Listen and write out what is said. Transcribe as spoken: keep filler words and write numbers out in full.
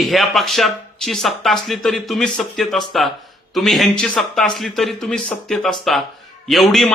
ह्या पक्षाची सत्ता असली तरी तुम्हीच सत्तेत असता, तुम्ही ह्यांची सत्ता असली तरी तुम्ही सत्तेत असता. एवढी.